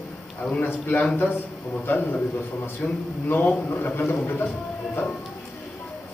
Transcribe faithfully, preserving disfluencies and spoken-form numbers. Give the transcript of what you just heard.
Algunas plantas como tal, la biotransformación, no, no la planta completa como tal.